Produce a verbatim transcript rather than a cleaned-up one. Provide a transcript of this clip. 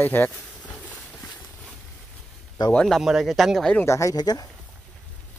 Hay thiệt. Từ bển đâm ở đây cái chân cái bẫy luôn trời, hay thiệt chứ.